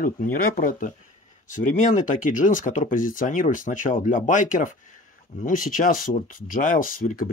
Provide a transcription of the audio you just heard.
Не рэпер, это современные такие джинсы, которые позиционировались сначала для байкеров. Ну, сейчас вот Giles.